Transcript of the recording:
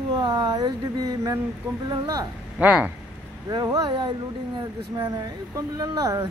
HDB man complain lah. Why I loading this man? You complain lah.